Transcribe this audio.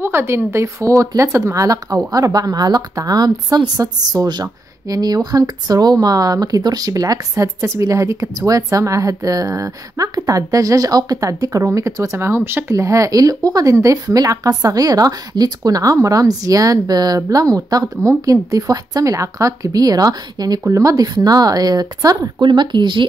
وغادي نضيفوا 3 معالق أو 4 معالق طعام صلصه الصوجه، يعني واخا نكثروا ما كيضرش، بالعكس هاد التتبيله هذه كتواتى مع قطع الدجاج أو قطع الديك الرومي، كتواتى معاهم بشكل هائل. وغادي نضيف ملعقة صغيرة اللي تكون عامرة مزيان ب la moutarde، ممكن تضيفوا حتى ملعقة كبيرة، يعني كل ما ضفنا أكثر كل ما كيجي.